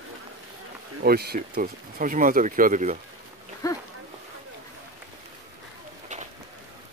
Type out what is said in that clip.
어이씨, 또 30만원짜리 기아들이다.